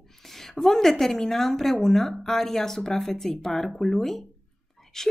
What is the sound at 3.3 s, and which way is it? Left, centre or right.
Speech, centre.